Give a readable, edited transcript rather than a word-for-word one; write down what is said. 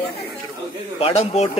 படம் போட்டு.